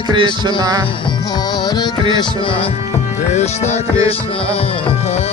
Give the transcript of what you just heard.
Krishna, Hare Krishna, Krishna Krishna.